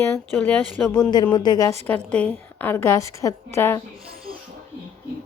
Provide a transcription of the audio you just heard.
চলে আসলো বন্দের মধ্যে ঘাস কাটতে। আর ঘাস কাটটা।